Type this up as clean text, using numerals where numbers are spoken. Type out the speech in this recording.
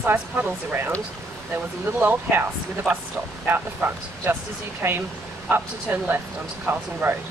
Sized puddles around, there was a little old house with a bus stop out the front just as you came up to turn left onto Carlton Road.